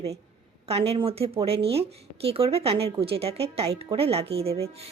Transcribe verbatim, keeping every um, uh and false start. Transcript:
কানের মধ্যে পরে নিয়ে কি করবে, কানের গুজেটাকে টাইট করে লাগিয়ে দেবে।